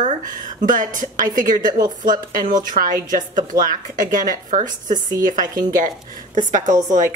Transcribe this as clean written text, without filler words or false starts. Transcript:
But I figured that we'll flip and we'll try just the black again at first to see if I can get the speckles like